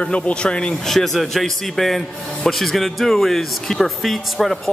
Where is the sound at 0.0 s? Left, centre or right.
Centre.